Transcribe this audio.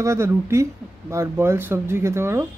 রুটি আর বয়েল সবজি খেতে পারো।